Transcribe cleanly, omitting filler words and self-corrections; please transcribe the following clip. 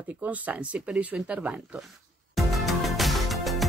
I consensi per il suo intervento.